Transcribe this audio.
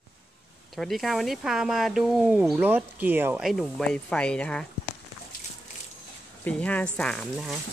สวัสดีค่ะวันนี้พามาดูรถเกี่ยวไอ้หนุ่มไวไฟนะคะ ปี 53 นะคะ